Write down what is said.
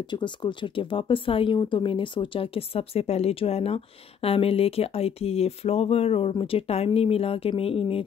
बच्चों को स्कूल छोड़ के वापस आई हूँ तो मैंने सोचा कि सबसे पहले जो है ना मैं लेके आई थी ये फ्लावर, और मुझे टाइम नहीं मिला कि मैं इन्हें।